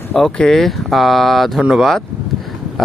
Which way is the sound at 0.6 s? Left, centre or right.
Centre.